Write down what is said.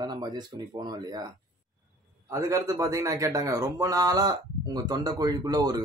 நம்ம அட்ஜஸ்ட் பண்ணி போனோம் இல்லையா? அதுக்கடுத்து பார்த்தீங்கன்னா கேட்டாங்க, ரொம்ப நாளாக உங்கள் தொண்டைக்குழிக்குள்ளே ஒரு